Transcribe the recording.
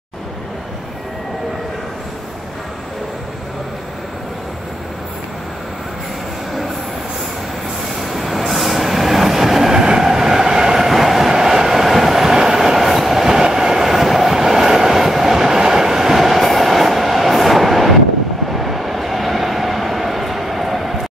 (no speech)